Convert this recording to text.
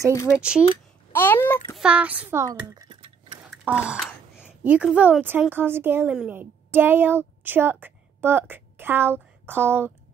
Save Richie. M. Fast Fong. Oh, you can vote on 10 cards to get eliminated. Dale, Chuck, Buck, Cal, Carl,